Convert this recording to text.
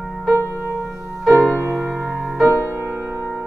(no speech)